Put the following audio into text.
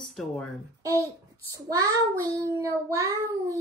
Storm. It's wowing, wowing.